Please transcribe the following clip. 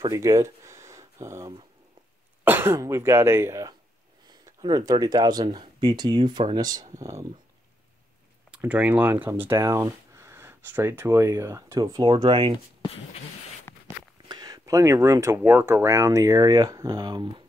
Pretty good. We've got a 130,000 BTU furnace. Drain line comes down straight to a floor drain. Plenty of room to work around the area.